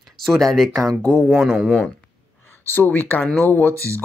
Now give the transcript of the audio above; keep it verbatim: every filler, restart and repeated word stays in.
so that they can go one on one, so we can know what is.